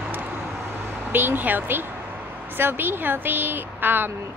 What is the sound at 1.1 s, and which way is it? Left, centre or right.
Speech, right.